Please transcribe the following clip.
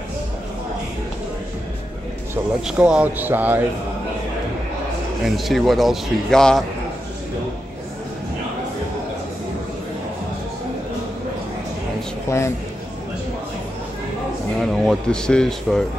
So let's go outside and see what else we got. Nice plant. And I don't know what this is, but